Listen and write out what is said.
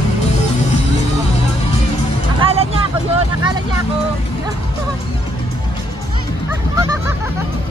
Akala niya ako yun. Akala niya ako.